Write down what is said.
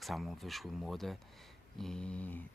Samo wyszły młode i